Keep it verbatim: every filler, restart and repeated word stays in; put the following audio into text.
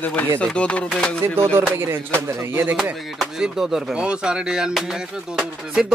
ये सब दो दो रुपए का, सिर्फ दो दो रुपए की रेंज के अंदर है। ये देख रहे हैं, सिर्फ दो दो रुपए। बहुत सारे डिजाइन मिल जाएंगे इसमें दो दो रुपए। सिर्फ।